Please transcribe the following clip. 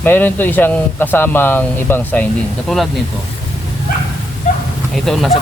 Mayroon ito isang kasamang ibang sign din. Katulad nito. Ito nasa